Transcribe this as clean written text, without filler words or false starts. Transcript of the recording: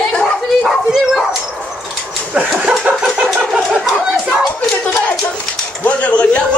Fini, ouais. Moi j'aimerais bien.